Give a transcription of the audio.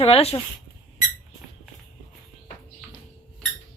আসো।